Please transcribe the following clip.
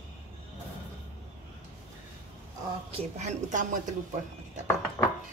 Okey, bahan utama terlupa. Okey, tak apa.